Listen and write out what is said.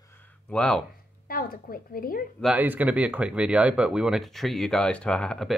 Well, that was a quick video. That is going to be a quick video, but we wanted to treat you guys to a bit